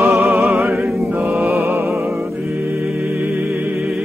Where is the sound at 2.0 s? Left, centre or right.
Right.